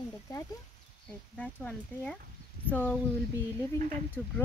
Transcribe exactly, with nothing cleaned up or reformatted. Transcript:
In the garden, like that one there. So we will be leaving them to grow.